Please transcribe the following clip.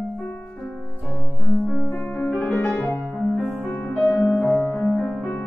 (no speech)